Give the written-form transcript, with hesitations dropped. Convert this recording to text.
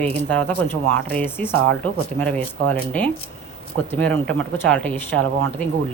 వేగిన తర్వాత కొంచెం వాటర్ వేసి సాల్ట్, కొత్తిమీర వేసుకోవాలండి. కొత్తిమీర ఉంటే మటుకు చాలా టేస్ట్ చాలా బాగుంటుంది. ఇంకా.